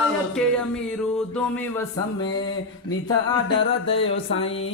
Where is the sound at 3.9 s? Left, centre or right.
Centre.